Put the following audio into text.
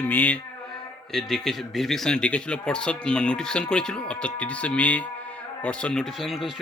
মে ডেকে ভেরিফিকেশানে ডেকেছিল পর্ষদ, নোটিফিকেশান করেছিল, অর্থাৎ 30শে মে পর্ষদ নোটিফিকেশান করেছিল।